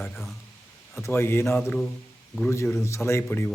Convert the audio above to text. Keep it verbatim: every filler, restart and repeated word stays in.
ಅಥವಾ ಏನಾದರೂ ಗುರೂಜಿಯವರಿಂದ ಸಲಹೆ ಪಡೆಯುವಾಗ.